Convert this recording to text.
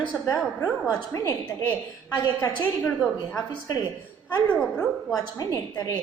ಸಹ ಒಬ್ಬರು ವಾಚ್ಮೆನ್ ಇರ್ತಾರೆ. ಹಾಗೆ ಕಚೇರಿಗಳಿಗೆ ಹೋಗಿ, ಆಫೀಸ್ಗಳಿಗೆ, ಅಲ್ಲೂ ಒಬ್ಬರು ವಾಚ್ಮೆನ್ ಇರ್ತಾರೆ.